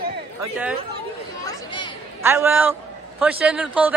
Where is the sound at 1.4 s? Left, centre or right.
Centre.